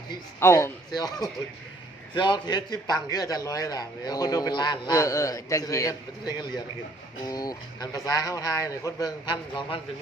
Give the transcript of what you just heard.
เอ้า เสี่ยว เสี่ยวเฮ็ดคลิปปังคืออาจารย์ร้อยน่ะ เดี๋ยวคนดูเป็นล้าน เออ เออ จังซี่ มันจะได้เงินเหรียญขึ้น โอ้ อันภาษาเฮาไทยนี่คนเบิ่งพัน 2,000 เป็น